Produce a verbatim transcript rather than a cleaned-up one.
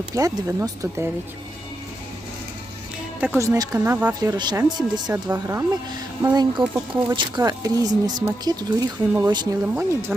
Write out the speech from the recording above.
п'ять дев'яносто дев'ять. Також знижка на вафлі Рошен сімдесят два грами, маленька упаковочка, різні смаки, тут горіхові, молочні, лимонні.